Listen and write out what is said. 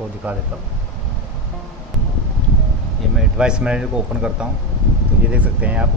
दिखा देता हूँ। ये मैं डिवाइस मैनेजर को ओपन करता हूँ तो ये देख सकते हैं आप।